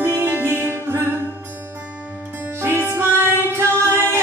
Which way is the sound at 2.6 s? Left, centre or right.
Right.